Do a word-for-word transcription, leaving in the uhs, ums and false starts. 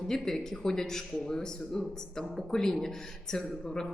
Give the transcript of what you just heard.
Діти, які ходять в школу, і ось, ну, це там покоління, це.